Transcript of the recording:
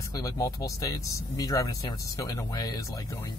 Basically like multiple states. Me driving to San Francisco in a way is like going